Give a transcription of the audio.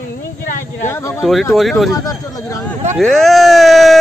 Tori, Tori, Tori. ए।